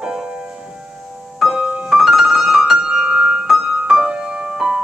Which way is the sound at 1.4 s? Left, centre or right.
Centre.